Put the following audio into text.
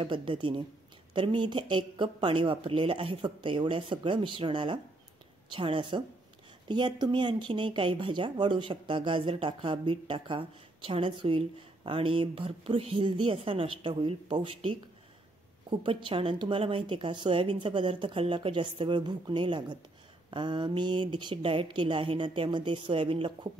पद्धतीने. तर मी इथे 1 कप पाणी वापरलेलं आहे फक्त एवढ्या सगळं मिश्रणाला छान असं. तर यात तुम्ही आणखीनही काही भाज्या वाढवू शकता, गाजर टाका, बीट टाका, छानच होईल आणि भरपूर हेल्दी असा नाश्ता होईल, पौष्टिक, खूपच छान. आणि तुम्हाला माहिती आहे का, सोयाबीनचा पदार्थ खाल्ला का जास्त वेळ भूक नाही लागत. मी दीक्षित डाएट केलं आहे ना, त्यामध्ये सोयाबीनला खूप